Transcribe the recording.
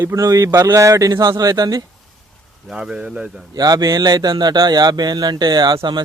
ఇప్పుడు నువ్వు ఈ బర్రెలు కాబట్టి ఎన్ని సంవత్సరాలు అవుతుంది? 50 ఏళ్ళు అవుతుంది. 50 ఏళ్ళు అవుతుందట. 50 ఏళ్ళు అంటే ఆ సమస్య.